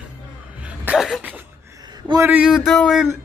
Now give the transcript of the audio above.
What are you doing?